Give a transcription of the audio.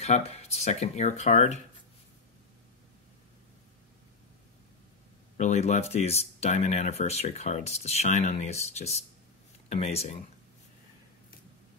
Cup second year card. Really love these Diamond Anniversary cards. The shine on these just amazing.